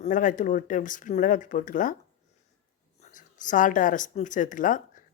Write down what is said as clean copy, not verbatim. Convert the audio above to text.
மிளகாய்த்தூள் 1 table spoon மிளகாய்த்தூள் போட்டுக்கலாம். சால்ட்டு அரை ஸ்பூன் சேர்த்துக்கலாம்.